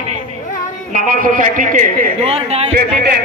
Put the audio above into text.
नमन society के president.